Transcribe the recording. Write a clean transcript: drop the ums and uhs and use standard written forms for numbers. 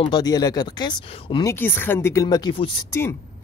ديالها كتقيس، ومني كيسخن ديك الماء كيفوت 60.